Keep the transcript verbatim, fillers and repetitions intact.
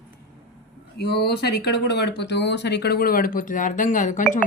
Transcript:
ఓసారి ఇక్కడ కూడా పడిపోతుంది, ఓసారి ఇక్కడ కూడా పడిపోతుంది, అర్థం కాదు కొంచెం.